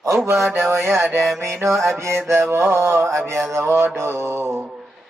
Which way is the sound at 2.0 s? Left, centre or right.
Right.